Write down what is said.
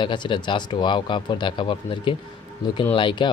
দেখাচ্ছি, এটা just wow কাপড় দেখাবো আপনাদেরকে, লুকিং লাইকা।